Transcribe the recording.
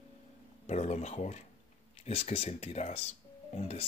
Pero lo mejor es que sentirás un deseo.